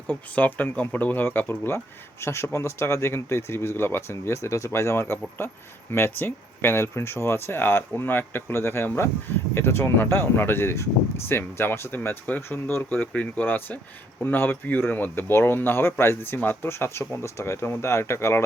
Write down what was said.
খুব soft and comfortable হবে কাপড়গুলো। 750 টাকা দিয়ে কিন্তু এই থ্রি পিসগুলো পাচ্ছেন বিএস। এটা হচ্ছে পায়জামার কাপড়টা, matching panel print সহ আছে। আর অন্য একটা খুলে দেখাই আমরা। এটা হচ্ছে ওন্নাটা। ওন্নাটা যে সেম জামার সাথে ম্যাচ করে সুন্দর করে প্রিন্ট করা আছে। ওন্না হবে পিওরের মধ্যে, বড় ওন্না হবে। প্রাইস দিচ্ছি মাত্র 750 টাকা। এটার মধ্যে আরেকটা কালার।